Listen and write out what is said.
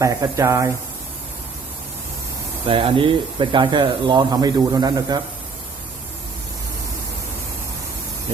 ตกกระจาย แต่อันนี้เป็นการแค่ลองทำให้ดูเท่านั้นนะครับ